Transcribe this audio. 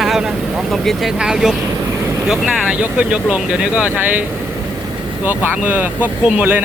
ท้านะของสมคิดใช้เท้ายกหน้านะยกขึ้นยกลงเดี๋ยวนี้ก็ใช้ ตัวขวามือควบคุมหมดเลย.